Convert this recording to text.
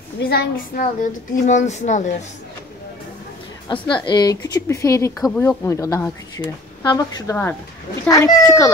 Biz hangisini alıyorduk? Limonlusunu alıyoruz. Aslında küçük bir Fairy kabı yok muydu o daha küçüğü? Ha bak şurada vardı. Bir tane küçük alalım.